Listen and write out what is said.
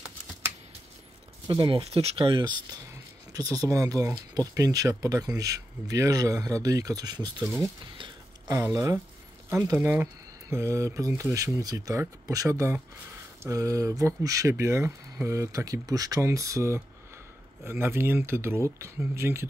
Wiadomo, wtyczka jest przystosowana do podpięcia pod jakąś wieżę, radyjko, coś w tym stylu, ale antena prezentuje się mniej więcej tak. Posiada wokół siebie taki błyszczący, nawinięty drut, dzięki